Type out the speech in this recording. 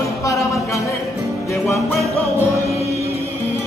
Para Marcané, llego a Cueto voy.